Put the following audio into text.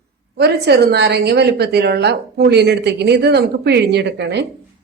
ഒരു ചെറുനാരങ്ങ വലിപ്പത്തിലുള്ള പുളീനെടുത്തേക്കിന് ഇത് നമുക്ക് പിഴിഞ്ഞെടുക്കണേ.